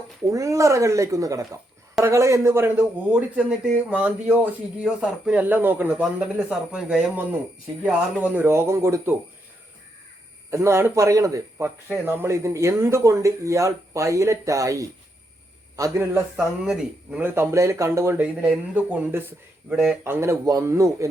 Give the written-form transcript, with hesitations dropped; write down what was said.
ഉള്ളറകളിലേക്കൊന്ന് കടക്കാം. അറകൾ എന്ന് പറയുന്നത് ഓടിച്ചെന്നിട്ട് മാന്തിയോ ശിഖിയോ സർപ്പിനെല്ലാം നോക്കുന്നത്. 12-ല് സർപ്പം വ്യയം വന്നു, ശിഖി 6-ല് വന്നു, രോഗം കൊടുത്തു എന്നാണ് പറയണത്. പക്ഷേ നമ്മൾ ഇതിന് എന്തുകൊണ്ട് ഇയാൾ പൈലറ്റായി, അതിനുള്ള സംഗതി നിങ്ങൾ തമ്പുലയിൽ കണ്ടുകൊണ്ട് ഇതിൽ എന്തുകൊണ്ട് ഇവിടെ അങ്ങനെ വന്നു.